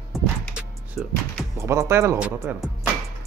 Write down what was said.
الغبرة طايره، الغبرة طايره.